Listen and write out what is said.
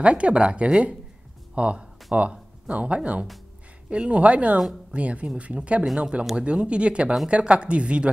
Vai quebrar, quer ver? Ó, ó. Não, vai não. Ele não vai não. Venha, vem, meu filho. Não quebre não, pelo amor de Deus. Eu não queria quebrar. Não quero caco de vidro.